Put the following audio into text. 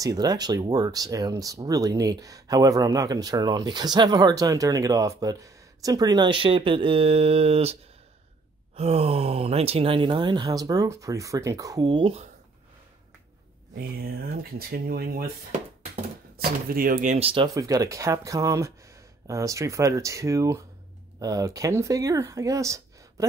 That actually works and it's really neat. However, I'm not going to turn it on because I have a hard time turning it off, but it's in pretty nice shape. It is, 1999 Hasbro. Pretty freaking cool. And continuing with some video game stuff, we've got a Capcom Street Fighter 2 Ken figure, I guess. But I